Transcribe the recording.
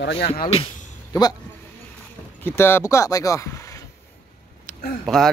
Suaranya halus. Coba kita buka Pak Eko. Apakah